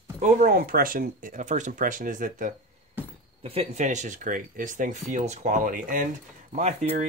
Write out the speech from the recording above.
Overall impression, first impression is that the fit and finish is great. This thing feels quality, and my theory